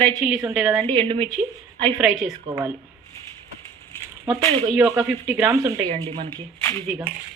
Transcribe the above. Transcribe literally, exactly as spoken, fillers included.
Dry chillies ఉంటాయి కదండి, ఎండుమిర్చి, అవి ఫ్రై చేసుకోవాలి. మొత్తం ఈ ఒక ఫిఫ్టీ గ్రామ్స్ ఉంటాయండి మనకి ఈజీగా.